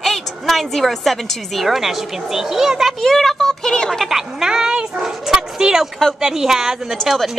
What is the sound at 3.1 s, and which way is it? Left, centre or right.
Speech, centre.